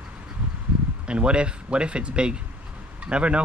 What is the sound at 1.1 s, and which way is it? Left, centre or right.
Speech, right.